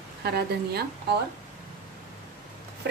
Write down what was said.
हरा धनिया और।